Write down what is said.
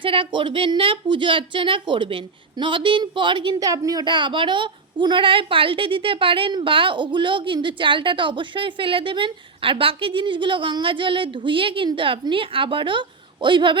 ছাড়া করবেন না, পুজো অর্চনা করবেন। 9 দিন পর কিন্তু আপনি ওটা আবারও পুনরায় পাল্টে দিতে পারেন, বা ওগুলো কিন্তু চালটা তো অবশ্যই ফেলে দেবেন, আর বাকি জিনিসগুলো গঙ্গা জলে ধুয়ে কিন্তু আপনি আবারও ওইভাবে।